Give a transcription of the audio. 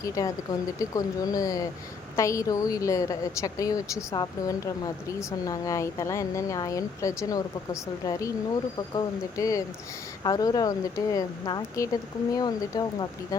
கேட்டேன், அதுக்கு வந்துட்டு கொஞ்சோண்டு தயிரோ இல்லை சர்க்கரையோ வச்சு சாப்பிடுவேன்ற மாதிரி சொன்னாங்க. இதெல்லாம் என்ன நியாயம்னு பிரஜன் ஒரு பக்கம் சொல்கிறாரு. இன்னொரு பக்கம் வந்துட்டு அரோரா வந்துட்டு நான் கேட்டதுக்குமே வந்துட்டு அவங்க அப்படி தான்.